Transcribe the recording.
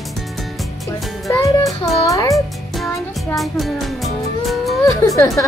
Is that a heart? No, I'm just drawing something on this.